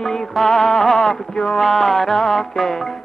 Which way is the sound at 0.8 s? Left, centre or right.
Centre.